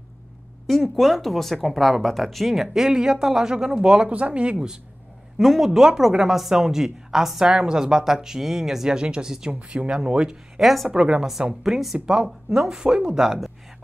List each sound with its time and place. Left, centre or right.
0.7 s speech: centre
5.4 s a woman's voice: centre
10.6 s speech: centre
10.9 s a woman's voice: centre
11.6 s a woman's voice: centre